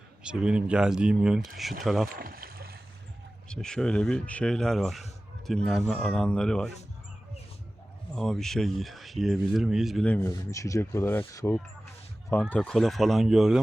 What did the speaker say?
İşte benim geldiğim yön şu taraf. İşte şöyle bir şeyler var. Dinlenme alanları var. Ama bir şey yiyebilir miyiz bilemiyorum. İçecek olarak soğuk Fanta, kola falan gördüm.